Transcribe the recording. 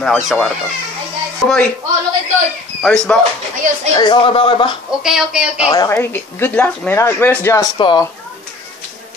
Na ako sa kwarto. Boy! Oh, look at Lloyd. Ayos ba? Ayos, ayos. Ay, okay ba, okay ba? Okay. Okay. Good luck, man. Where's Jasper?